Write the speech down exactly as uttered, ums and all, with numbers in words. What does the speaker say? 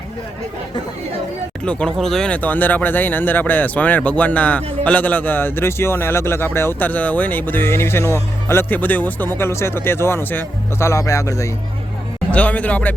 એટલું ઘણું ખરું જોઈએ ને તો અંદર આપણે જઈને અંદર આપણે સ્વામિનારાયણ ભગવાનના અલગ અલગ દ્રશ્યો અને અલગ અલગ આપણે અવતાર હોય ને એ બધું એની વિશેનું અલગથી બધું વસ્તુ મૂકેલું છે, તો તે જોવાનું છે. તો ચાલો આપણે આગળ જઈએ. જો મિત્રો, આપણે.